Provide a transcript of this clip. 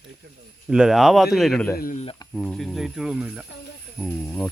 ഇല്ലല്ലേ? ആ ഭാഗത്തേക്ക് ലൈറ്റ് ഉണ്ടല്ലേ? ഇല്ല, സ്ട്രീറ്റ് ലൈറ്റുകളൊന്നുമില്ല. ഓക്കെ.